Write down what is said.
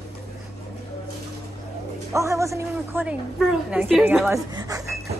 Oh, I wasn't even recording. Bro, no, I'm kidding, I was.